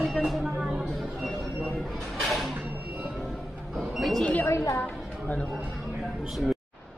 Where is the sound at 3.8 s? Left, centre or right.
Centre.